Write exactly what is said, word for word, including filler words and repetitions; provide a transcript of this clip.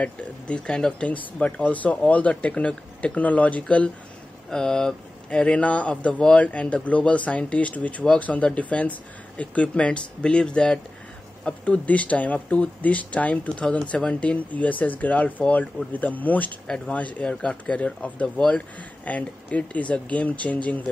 These kind of things, but also all the techno technological uh, arena of the world and the global scientist which works on the defense equipments believes that up to this time, up to this time two thousand seventeen, U S S Gerald Ford would be the most advanced aircraft carrier of the world, and it is a game-changing.